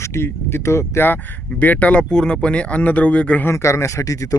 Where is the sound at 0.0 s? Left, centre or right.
Left.